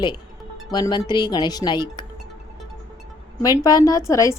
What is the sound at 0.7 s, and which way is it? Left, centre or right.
A woman's voice, centre.